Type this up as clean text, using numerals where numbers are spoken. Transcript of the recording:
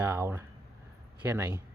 าวนะแค่ไหน